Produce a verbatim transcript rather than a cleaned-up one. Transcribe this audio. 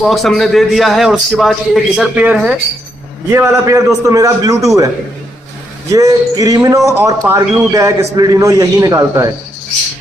Box हमने दे दिया है। और उसके बाद एक इधर पेयर है, ये वाला पेयर दोस्तों मेरा ब्लू टू है। ये क्रीमिनो और पार ब्लू डैग स्प्लिटिनो यही निकालता है।